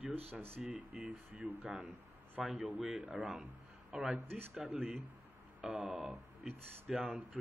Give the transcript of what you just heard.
Videos and see if you can find your way around. All right, this Cartly, it's down.